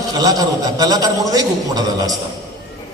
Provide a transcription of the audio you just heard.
कलाकार होता, कलाकार म्हणूनही खूप मोठा झाला असता.